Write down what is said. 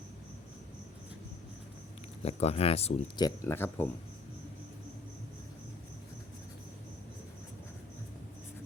และก็ 507 นะครับผม